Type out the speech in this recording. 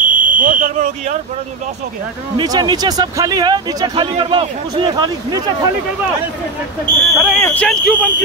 बहुत गड़बड़ होगी यार, बड़ा लॉस हो गया। नीचे नीचे सब खाली है, नीचे खाली करवाओ। कुछ नहीं खाली, नीचे खाली करवाओ। अरे एक्सचेंज क्यों बंद?